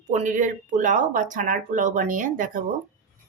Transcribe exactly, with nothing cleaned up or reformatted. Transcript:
পনিরের পোলাও বা ছানার পোলাও বানিয়ে দেখাবো।